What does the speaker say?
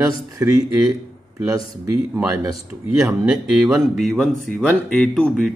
-3a plus b minus 2। ये हमने a1 b1 c1 a2 b2।